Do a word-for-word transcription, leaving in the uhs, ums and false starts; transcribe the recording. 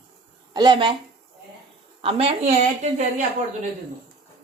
അല്ലേ അമ്മേ? അമ്മയാണെങ്കിൽ ഏറ്റവും ചെറിയ അപ്പം എടുത്തോണ്ട് തിന്നു.